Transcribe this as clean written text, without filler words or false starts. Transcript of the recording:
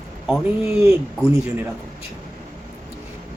অনেক গুণীজনেরা করছে।